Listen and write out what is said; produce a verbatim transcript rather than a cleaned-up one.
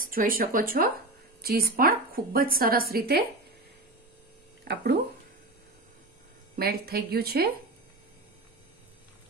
જોઈ શકો છો, ચીઝ પણ ખૂબ જ સરસ રીતે આપણું મેલ્ટ થઈ ગયું છે.